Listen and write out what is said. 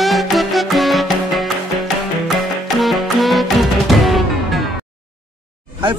Hi.